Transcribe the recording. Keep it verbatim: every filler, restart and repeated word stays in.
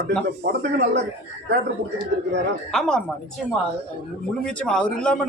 இந்த படத்துக்கு நல்ல தேட்டர் பிடிச்சி கொடுத்துருக்கிறாரா? ஆமா ஆமா நிச்சயமா. முழு முயற்சியமா. அவர் இல்லாம.